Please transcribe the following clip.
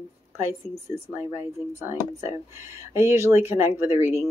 Pisces is my rising sign, so I usually connect with a reading.